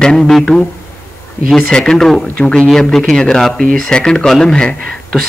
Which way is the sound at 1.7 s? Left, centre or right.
Centre.